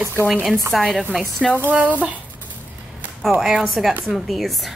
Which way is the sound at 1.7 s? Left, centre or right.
Right.